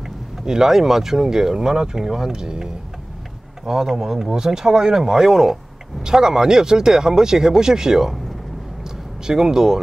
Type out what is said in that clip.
이 라인 맞추는 게 얼마나 중요한지. 아, 나 무슨 차가 이래 많이 오노. 차가 많이 없을 때 한 번씩 해보십시오. 지금도.